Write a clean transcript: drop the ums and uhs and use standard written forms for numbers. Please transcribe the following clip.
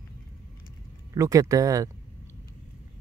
Look at that.